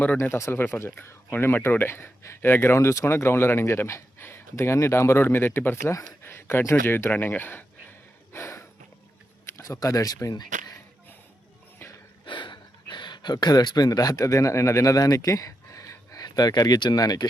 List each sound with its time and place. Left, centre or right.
0.2 s speech: left
6.2 s a sound: left
9.5 s speech: left
12.9 s speech: left